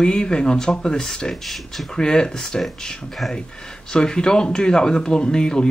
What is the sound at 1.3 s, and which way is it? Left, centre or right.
Speech, centre.